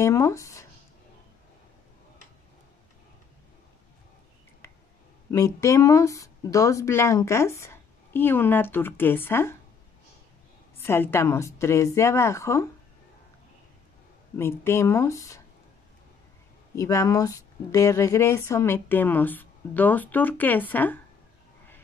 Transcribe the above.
Metemos dos blancas y una turquesa, saltamos tres de abajo, metemos y vamos de regreso, metemos dos turquesa.